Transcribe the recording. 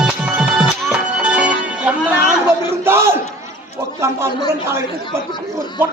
என்ன ஆணவம் இருந்தால் உட்கார்ந்தால் முழங்கால ஒரு.